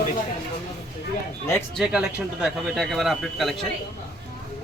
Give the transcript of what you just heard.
Next যে কালেকশনটা দেখাবো, এটা একেবারে আপডেট কালেকশন।